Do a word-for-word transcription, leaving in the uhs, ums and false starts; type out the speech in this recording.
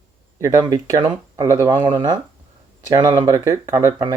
இடம் விற்கணும் அல்லது வாங்கணுன்னா சேனல் நம்பருக்கு கான்டாக்ட் பண்ணுங்கள்.